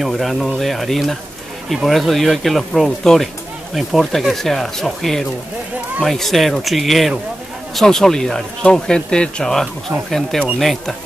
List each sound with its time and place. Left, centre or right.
0.0 s speech: centre